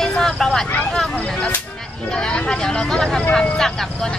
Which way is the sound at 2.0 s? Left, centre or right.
Centre.